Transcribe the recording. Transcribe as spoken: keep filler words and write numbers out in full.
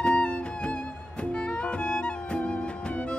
(no speech)